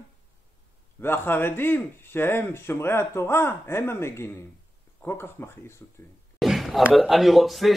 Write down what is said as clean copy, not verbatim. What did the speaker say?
והחרדים שהם שומרי התורה הם המגינים. כל כך מכעיס אותי. אבל אני רוצה.